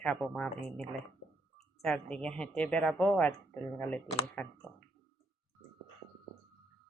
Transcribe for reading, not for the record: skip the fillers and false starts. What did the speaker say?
খাবো মা মেয়ে মিলে। চারদিকে হেঁটে বেড়াবো আর তেলগালে দিয়ে হাঁটবো।